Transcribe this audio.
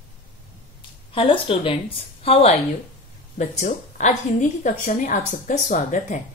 Hello students, how are you? बच्चों, आज हिंदी की कक्षा में आप सबका स्वागत है।